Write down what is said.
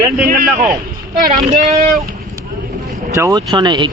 1400 ને.